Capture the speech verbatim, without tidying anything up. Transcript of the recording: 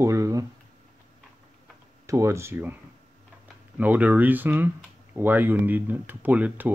Pull towards you. Now the reason why you need to pull it towards